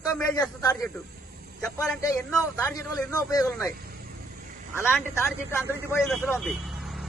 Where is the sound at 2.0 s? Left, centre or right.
Centre.